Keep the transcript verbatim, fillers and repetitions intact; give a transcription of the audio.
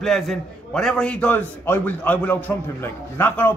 Blazing. Whatever he does, I will I will out trump him. Like he's not going to.